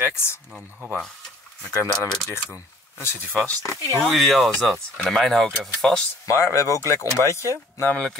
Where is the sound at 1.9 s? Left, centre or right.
Centre.